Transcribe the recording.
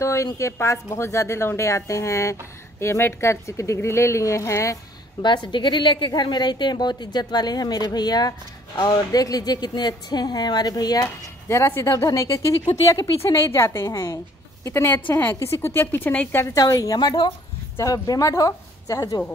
तो इनके पास बहुत ज़्यादा लौंडे आते हैं। ये एमएड कर चुके, डिग्री ले लिए हैं, बस डिग्री लेके घर में रहते हैं। बहुत इज्जत वाले हैं मेरे भैया। और देख लीजिए कितने अच्छे हैं हमारे भैया, जरा सीधा उधर नहीं, किसी कुतिया के पीछे नहीं जाते हैं। कितने अच्छे हैं, किसी कुतिया के पीछे नहीं जाते, चाहे यमड हो चाहे बेमड हो चाहे जो हो।